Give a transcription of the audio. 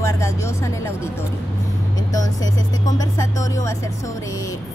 Vargas Llosa en el auditorio. Entonces, este conversatorio va a ser sobre